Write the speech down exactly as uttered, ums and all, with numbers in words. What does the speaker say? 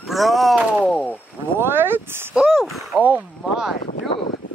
Bro, what? Ooh. Oh my, dude.